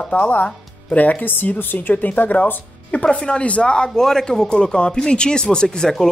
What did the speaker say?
Tá lá, pré-aquecido, 180 graus. E para finalizar, agora que eu vou colocar uma pimentinha, se você quiser colocar.